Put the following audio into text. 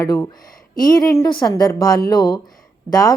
ఈ రెండు సందర్భాల్లో.